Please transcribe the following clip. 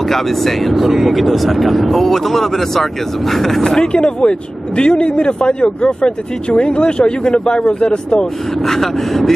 Gabi's saying. Con un poquito de sarcasmo. Oh, with a little bit of sarcasm. Speaking of which, do you need me to find you a girlfriend to teach you English, or are you going to buy Rosetta Stone?